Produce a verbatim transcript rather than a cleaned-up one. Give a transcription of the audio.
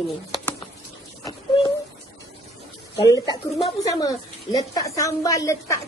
Kalau letak kurma pun sama. Letak sambal, letak.